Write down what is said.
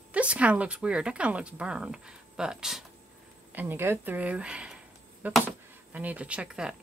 This kind of looks weird. That kind of looks burned. But, and you go through. Oops, I need to check that.